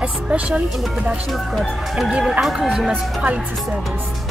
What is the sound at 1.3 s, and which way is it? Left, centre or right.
A woman's voice, centre.